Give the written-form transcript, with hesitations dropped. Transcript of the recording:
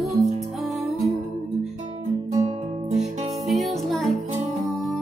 Moved on. It feels like home.